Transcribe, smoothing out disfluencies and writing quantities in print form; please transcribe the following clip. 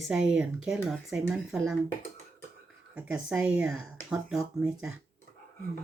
ใส่อันแครอทใส่มันฝรั่ง แล้วก็ใส่ฮอทดอกไหมจ้ะ